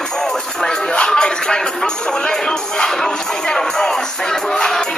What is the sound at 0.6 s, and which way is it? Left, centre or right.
Speech, left.